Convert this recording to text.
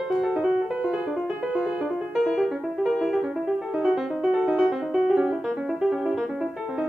(no speech)